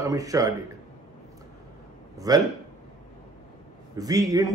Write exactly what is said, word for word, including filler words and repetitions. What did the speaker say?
Amit Shah did. Well, we